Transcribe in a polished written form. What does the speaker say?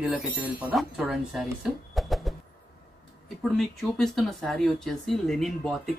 వీడియోలోకి అయితే వెళ్ళిపోదాం. చూడండి శారీస్. ఇప్పుడు మీకు చూపిస్తున్న శారీ వచ్చేసి లెనిన్ బాతిక్.